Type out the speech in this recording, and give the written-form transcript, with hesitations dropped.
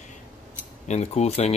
And the cool thing